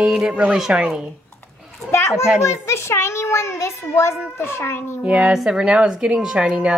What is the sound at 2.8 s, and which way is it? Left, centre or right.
A child's voice, left.